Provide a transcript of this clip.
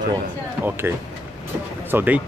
Okay. So they